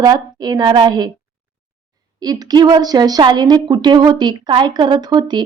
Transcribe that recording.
येणार आहे. इतकी वर्ष शालिनी कुठे होती, काय करत होती?